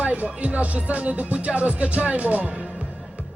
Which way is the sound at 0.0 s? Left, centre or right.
Right.